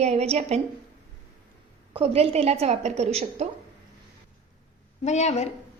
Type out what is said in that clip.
ऐवजी आपण खोबरेल तेलाचा वापर करू शकतो. व यावर.